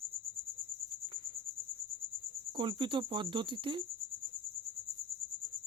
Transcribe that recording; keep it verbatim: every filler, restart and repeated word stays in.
কল্পিত পদ্ধতিতে।